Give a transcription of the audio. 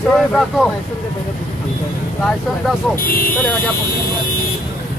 Licence दाखव. Licence दाखव. चल, या घ्या.